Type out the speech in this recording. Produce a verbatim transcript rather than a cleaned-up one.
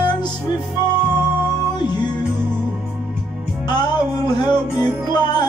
Before you, I will help you climb.